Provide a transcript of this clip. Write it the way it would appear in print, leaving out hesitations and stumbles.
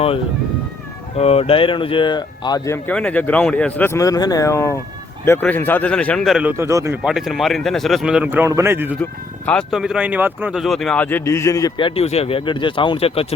ડાયરાનું જે આ જેમ કહેવાય ને જે ગ્રાઉન્ડ, એ સરસ મજાનું છે ને ડેકોરેશન સાથે છે ને શણગારેલું હતું. જો તમે પાર્ટીશન મારીને છે ને સરસ મજાનું ગ્રાઉન્ડ બનાવી દીધું હતું. ખાસ તો મિત્રો, અહીંની વાત કરું તો જો તમે આ જે ડીજેની જે પેટીયું છે, વેગડ જે સાઉન્ડ છે કચ્છ.